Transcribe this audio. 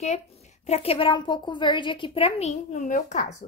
Porque pra quebrar um pouco o verde aqui pra mim, no meu caso.